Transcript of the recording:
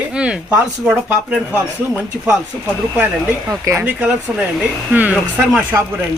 Falls కూడా popular falls, మంచి falls, 10 రూపాయలండి. అన్ని కలర్స్ ఉన్నాయండి. మీరు ఒకసారి మా షాప్ రండి.